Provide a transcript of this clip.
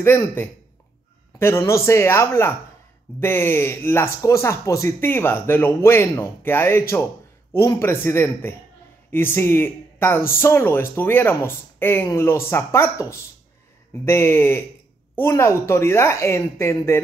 Presidente, pero no se habla de las cosas positivas, de lo bueno que ha hecho un presidente. Y si tan solo estuviéramos en los zapatos de una autoridad, entenderíamos.